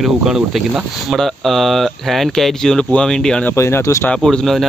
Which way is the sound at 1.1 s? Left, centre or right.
Centre.